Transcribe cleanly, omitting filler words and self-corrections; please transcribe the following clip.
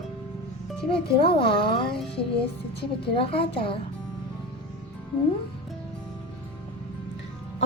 집에 들어와, 시리우스. 집에 들어가자. 응?